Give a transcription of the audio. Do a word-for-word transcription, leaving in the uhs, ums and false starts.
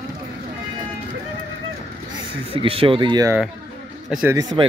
See if you can show the, uh, actually I need somebody.